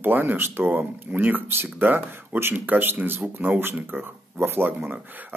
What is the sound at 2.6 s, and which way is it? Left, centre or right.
Speech, right.